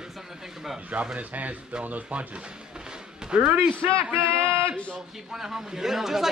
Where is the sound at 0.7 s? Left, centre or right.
Right; by 3.4 s centre.